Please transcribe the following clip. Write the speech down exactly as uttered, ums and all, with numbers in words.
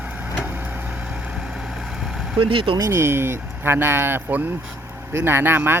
พื้นที่ตรงนี้นี่ถ้าหนาฝน หรือหนาน้ำมา